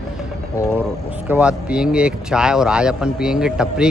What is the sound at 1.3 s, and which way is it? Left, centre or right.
Speech, centre.